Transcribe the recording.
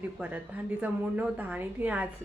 परत आणि तिचा मूड नव्हता आणि तिने आज.